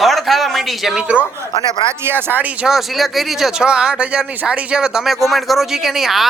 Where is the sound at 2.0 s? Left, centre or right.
Right.